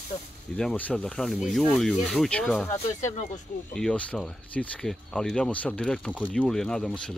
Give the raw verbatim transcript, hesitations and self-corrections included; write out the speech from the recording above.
Idemo sad da hranimo Juliju, Žućka A to je sve mnogo skupo. I ostale cicke, ali idemo sad direktno kod Julije, nadamo se da